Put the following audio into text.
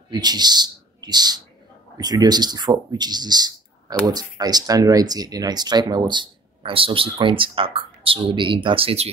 Which is this, with radius 64, which is this. I stand right here, then I strike my what? My subsequent arc. So they intersect.